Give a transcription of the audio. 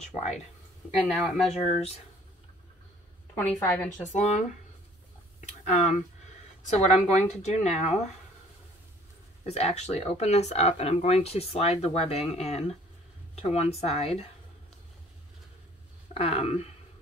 Wide. And now it measures 25 inches long. So what I'm going to do now is actually open this up, and I'm going to slide the webbing in to one side.